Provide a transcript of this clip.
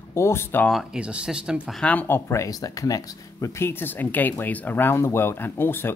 Austar is a system for ham operators that connects repeaters and gateways around the world and also